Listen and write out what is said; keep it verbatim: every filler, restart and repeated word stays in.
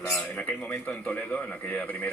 En aquel momento en Toledo, en aquella primera.